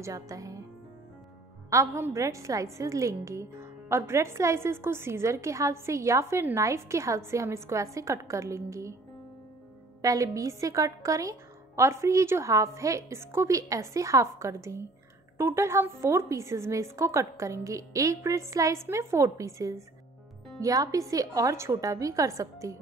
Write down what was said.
जाता है। अब हम ब्रेड स्लाइसेस लेंगे और ब्रेड स्लाइसेस को सीजर के हेल्प से या फिर नाइफ के हेल्प से हम इसको ऐसे कट कर लेंगे। पहले बीच से कट करें और फिर ये जो हाफ है इसको भी ऐसे हाफ कर दें। टोटल हम 4 पीसेस में इसको कट करेंगे, एक ब्रेड स्लाइस में 4 पीसेस, या आप इसे और छोटा भी कर सकते हो।